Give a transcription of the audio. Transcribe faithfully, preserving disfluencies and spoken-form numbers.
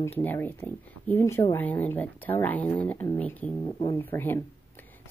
And everything. Even show Ryland, but tell Ryland I'm making one for him.